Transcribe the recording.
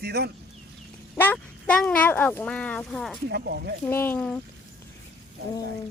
สี่ต้น ต้องนับออกมาพ่อ นับบอกเลย หนึ่งหนึ่ง